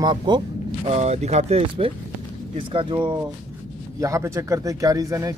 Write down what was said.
हम आपको दिखाते हैं इस पर इसका जो यहाँ पे चेक करते हैं क्या रीज़न है।